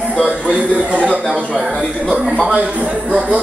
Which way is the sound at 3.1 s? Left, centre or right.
Centre.